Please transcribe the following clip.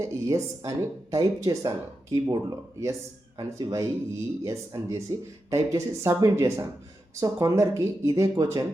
Yes అని type చేశాను కీబోర్డ్లో, yes అనేసి YES అని చేసి టైప్ చేసి సబ్మిట్ చేశాను. సో కొందరికి ఇదే క్వశ్చన్.